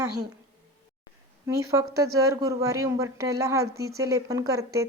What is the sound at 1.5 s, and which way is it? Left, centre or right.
A woman's voice, centre.